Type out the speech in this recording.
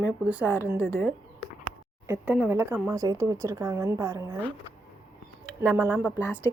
புதுசாக இருந்தது. எத்தனை விளக்கு அம்மா சேர்த்து வச்சுருக்காங்கன்னு பாருங்கள். நம்மலாம் இப்போ பிளாஸ்டிக்.